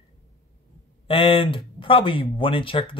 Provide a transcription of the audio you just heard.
And probably wouldn't check the